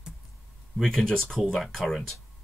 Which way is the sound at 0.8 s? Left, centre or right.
Centre.